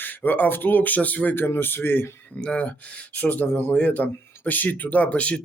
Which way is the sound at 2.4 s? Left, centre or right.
Left.